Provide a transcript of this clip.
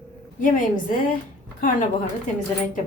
Yemeğimize karnabaharı temizlemekle